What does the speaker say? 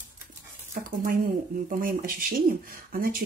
Как по моим ощущениям, она чуть